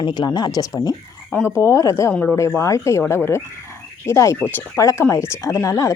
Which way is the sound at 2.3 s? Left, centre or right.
Left.